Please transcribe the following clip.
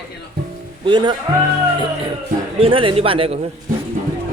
มื้อเนาะ มื้อเฮาเล่นอยู่บ้านใดก่อนฮึ